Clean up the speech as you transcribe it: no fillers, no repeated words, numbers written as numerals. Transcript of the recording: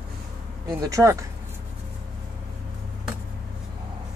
In the truck.